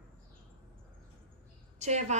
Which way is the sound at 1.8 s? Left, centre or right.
Right.